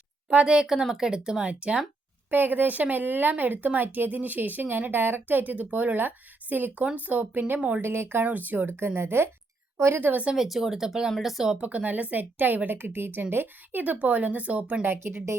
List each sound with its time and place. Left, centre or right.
0.4 s speech: centre
2.3 s speech: right
8.2 s speech: right
10.3 s speech: centre
11.5 s speech: right
15.0 s speech: right